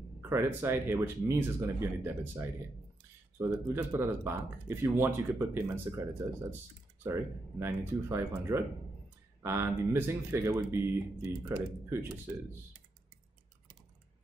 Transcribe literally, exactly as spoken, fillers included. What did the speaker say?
Credit side here, which means it's gonna be on the debit side here. So that we'll just put that as bank. If you want, you could put payments to creditors. That's, sorry, ninety-two five hundred. And the missing figure would be the credit purchases.